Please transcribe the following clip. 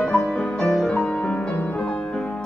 (no speech)